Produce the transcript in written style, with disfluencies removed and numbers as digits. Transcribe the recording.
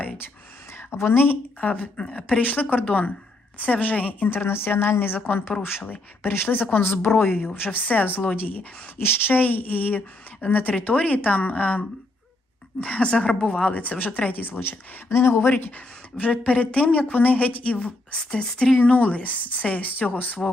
Вони перейшли кордон. Це вже інтернаціональний закон порушили. Перейшли закон зброєю, вже все, злодії. І ще й на території там заграбували, це вже третій злочин. Вони не говорять вже перед тим, як вони геть і стрільнули з цього свого.